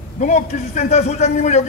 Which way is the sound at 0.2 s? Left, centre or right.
Left.